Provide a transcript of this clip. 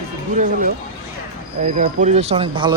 দূরে হলেও এটার পরিবেশটা অনেক ভালো।